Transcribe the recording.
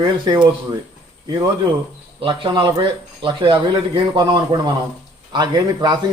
వేలు సేవ్ అవుతుంది. ఈరోజు 1,40,000 1,50,000 గేదె కొన్నాం అనుకోండి మనం, ఆ గేదెని క్రాసింగ్.